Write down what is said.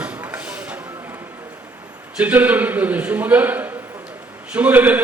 ಚಿತ್ರದುರ್ಗದಿಂದ ಶಿವಮೊಗ್ಗ, ಶಿವಮೊಗ್ಗದಿಂದ.